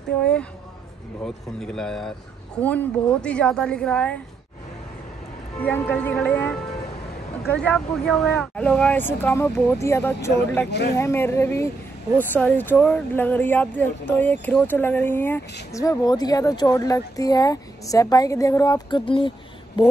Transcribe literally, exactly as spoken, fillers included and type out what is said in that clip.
हो ये बहुत खून निकला यार, खून बहुत ही ज़्यादा लिख रहा है। ये अंकल जी खड़े हैं। अंकल जी आपको क्या हो गया? हेलो गाइस, इस काम में बहुत ही ज़्यादा चोट लगती है, मेरे भी बहुत सारी चोट लग रही है। आप देखते हो ये खरोच लग रही है, इसमें बहुत ही ज़्यादा चोट लगती है। सफाई के देख रहे हो आप कितनी।